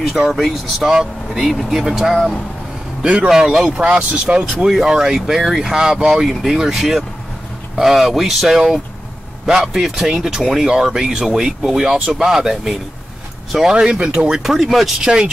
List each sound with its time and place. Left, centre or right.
0.0 s speech: centre
2.1 s speech: centre
3.3 s speech: centre
3.7 s speech: right
4.6 s speech: centre
14.4 s speech: centre
15.0 s speech: centre